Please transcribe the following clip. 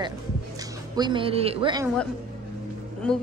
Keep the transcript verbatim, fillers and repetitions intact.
We made it. We're in what movie?